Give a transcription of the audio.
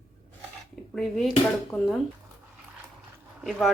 ఇప్పుడు ఇవి కడుక్కుందాం. ఈ.